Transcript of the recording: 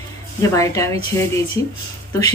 যে বাড়িটা আমি ছেড়ে দিয়েছি। তো।